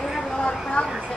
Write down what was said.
We're having a lot of problems.